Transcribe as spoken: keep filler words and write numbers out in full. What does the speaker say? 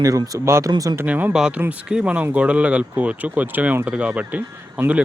Rooms, bathrooms ఉంటేనేమో బాత్రూమ్స్కి మనం గోడల్లో కలుపుకోవచ్చు, కొంచెమే ఉంటుంది కాబట్టి. అందులో.